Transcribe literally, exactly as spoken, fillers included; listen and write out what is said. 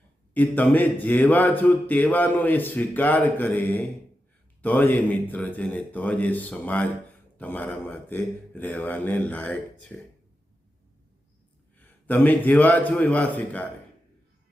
એ તમે જેવા છો તેવાનો એ સ્વીકાર કરે તો જ એ મિત્ર છે ને તો જ એ સમાજ તમારા માટે રહેવાને લાયક છે. તમે જેવા છો એવા સ્વીકારે.